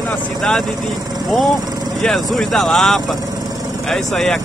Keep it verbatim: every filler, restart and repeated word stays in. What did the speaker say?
Na cidade de Bom Jesus da Lapa. É isso aí.